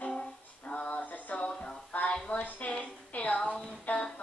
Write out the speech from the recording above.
Straße so, doch einmal ist lang.